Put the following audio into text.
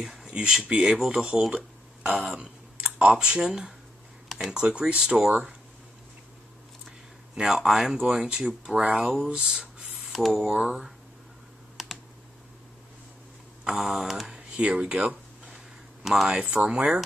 You should be able to hold Option and click Restore. Now I am going to browse for, here we go, my firmware.